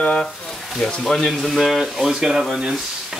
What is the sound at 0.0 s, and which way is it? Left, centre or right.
Speech, left.